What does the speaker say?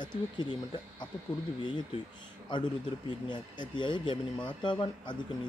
ඇතිව කිරීමට අප පුරුදු විය යුතුයි. අඩු රුධිර පීඩනයක් ඇති අය, ගැබිණි මාතාවන්, අධික.